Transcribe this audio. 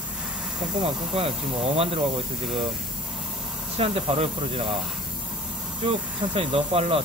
꼼꼼한 꼼꼼하게 지금 엄한 데로 가고 있어 지금. 치안대 바로 옆으로 지나가. 쭉 천천히. 너무 빨라.